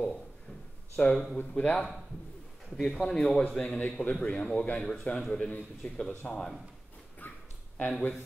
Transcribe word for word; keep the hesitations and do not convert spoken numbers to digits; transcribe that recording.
So with, without with the economy always being in equilibrium or going to return to it at any particular time, and with